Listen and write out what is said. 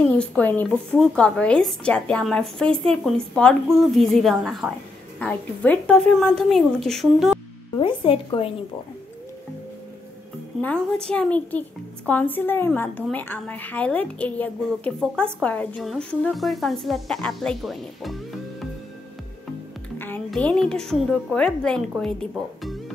Use করে নিব ফুল coverage, যাতে আমার ফেসের কোনো স্পটগুলো ভিজিবল না হয়। আর একটু ওয়েট পাফের মাধ্যমে এগুলোকে সুন্দর করে সেট করে নিব। না হচ্ছে আমি একটি কনসিলারের মাধ্যমে আমার হাইলাইট এরিয়াগুলোকে ফোকাস করার জন্য সুন্দর করে কনসিলারটা অ্যাপ্লাই করে নেব। অ্যান্ড then এটা সুন্দর করে ব্লেন্ড করে দিব।